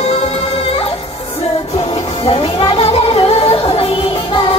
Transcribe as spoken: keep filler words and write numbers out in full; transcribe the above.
好き涙が出るほど今。